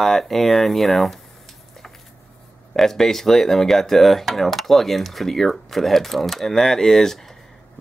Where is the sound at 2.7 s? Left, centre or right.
Centre.